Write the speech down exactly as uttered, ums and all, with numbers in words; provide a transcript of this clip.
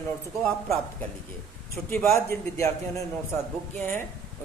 Notes को आप प्राप्त कर लीजिए। छुट्टी बाद जिन विद्यार्थियों ने नोट्स आज बुक किए हैं।